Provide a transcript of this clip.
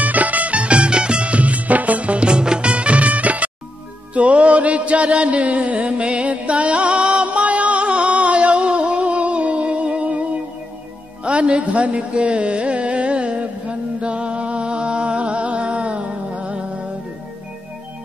तोर चरण में दया माया अन धन के भंडार।